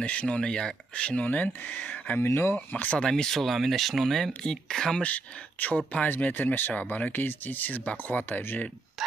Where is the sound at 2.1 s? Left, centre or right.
Left.